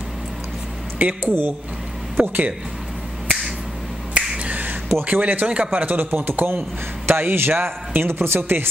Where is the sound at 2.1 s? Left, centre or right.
Right.